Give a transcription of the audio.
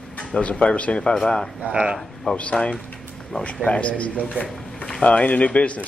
Those in favor signify with aye. Aye. Opposed, same. Motion passes. Daddy's okay. Any new business?